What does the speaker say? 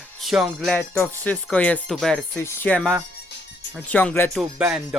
Ciągle to wszystko jest tu wersy, siema. Ciągle tu będą.